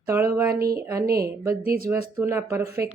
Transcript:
તળવાની અને બધી જ વસ્તુના પરફેક્ટ.